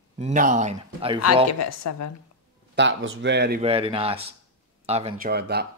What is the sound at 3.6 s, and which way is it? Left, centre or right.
Speech, centre.